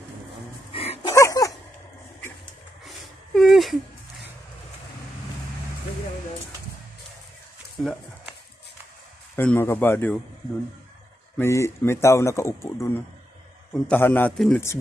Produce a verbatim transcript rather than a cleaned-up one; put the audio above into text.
Wala. Ayun mga kabady, oh, dun. May, may tao nakaupo dun, oh. Puntahan natin. Let's go.